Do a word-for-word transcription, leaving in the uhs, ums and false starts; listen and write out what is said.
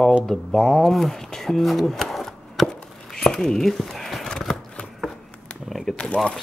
Called the Bomb two Sheath. Let me get the box.